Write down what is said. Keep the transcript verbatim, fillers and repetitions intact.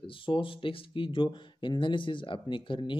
Source text की जो analysis आपने करनी।